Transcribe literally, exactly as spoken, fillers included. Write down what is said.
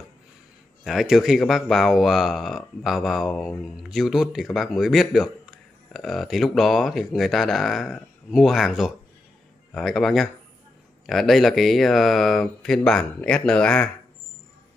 Đấy, trừ khi các bác vào vào vào YouTube thì các bác mới biết được. Ờ, thì lúc đó thì người ta đã mua hàng rồi. Đấy, các bác nhá. Đấy, đây là cái uh, phiên bản ét en a.